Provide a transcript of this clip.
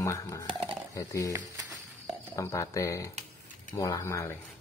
Omah, Mas. Jadi tempatnya molah malih.